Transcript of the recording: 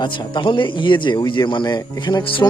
আচ্ছা, তাহলে ইয়ে যে ওই যে মানে এখানে শ্রম।